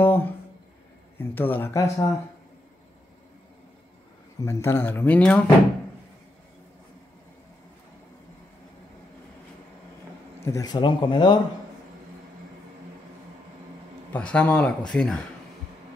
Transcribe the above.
En toda la casa, con ventana de aluminio. Desde el salón comedor pasamos a la cocina.